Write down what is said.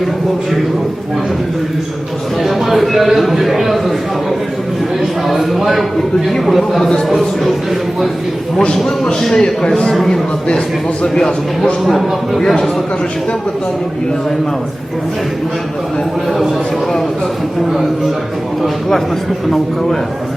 Я маю туалет для, але не маю. І тоді воно буде спрацьовувати. Можливо, ще якась змінна десь воно зав'язано, можливо. Бо я, чесно кажучи, тим питанням я Не займалася. дуже не цікавився. Класна штука на УКВ.